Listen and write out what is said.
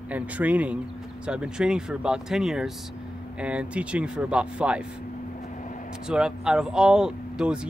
And training. So I've been training for about 10 years and teaching for about 5. So out of all those